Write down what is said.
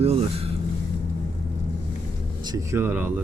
Ağlıyorlar. Çekiyorlar ağları.